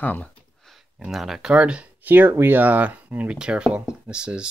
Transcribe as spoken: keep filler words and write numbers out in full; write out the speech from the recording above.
Come in that uh, card. Here we, uh, I'm gonna be careful. This is